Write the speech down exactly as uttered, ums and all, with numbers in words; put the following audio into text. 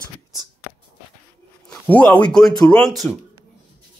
To it? Who are we going to run to?